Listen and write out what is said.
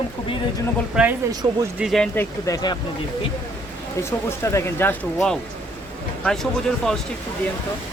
খুবই reasonable price. এই সবুজ ডিজাইনটা একটু দেখাই আপনাদেরকে। এই সবুজটা দেখেন, জাস্ট ওয়াও। ভাই, সবুজের ফলসটা একটু দিয়েন তো।